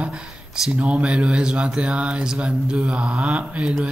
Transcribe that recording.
Sinon, on met le S21, S22 à 1 et le